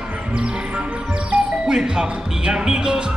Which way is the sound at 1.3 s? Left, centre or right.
Right.